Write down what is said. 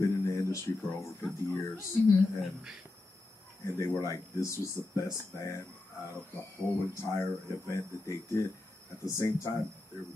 Been in the industry for over 50 years, and they were like, this was the best band out of the whole entire event that they did. At the same time, they were